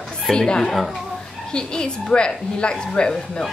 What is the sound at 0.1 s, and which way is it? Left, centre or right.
Speech, centre.